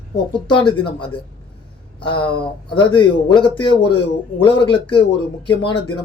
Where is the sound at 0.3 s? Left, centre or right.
Centre.